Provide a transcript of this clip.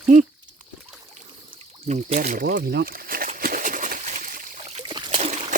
หนึ่งแต้มหรือบ่พี่น้อง